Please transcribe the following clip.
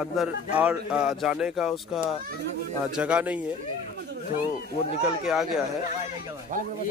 अंदर और जाने का उसका जगह नहीं है, तो वो निकल के आ गया है।